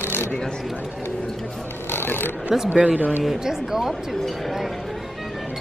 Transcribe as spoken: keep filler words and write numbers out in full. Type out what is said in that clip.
Anything else you like? That's barely doing it. Just go up to it. Like.